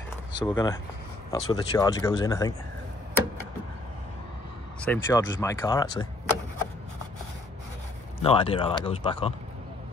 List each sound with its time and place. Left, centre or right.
0.3 s speech: centre
4.8 s speech: centre
8.2 s speech: centre